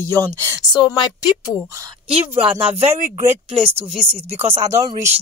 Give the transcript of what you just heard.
Beyond. So my people, Ibra na very great place to visit because I don reach.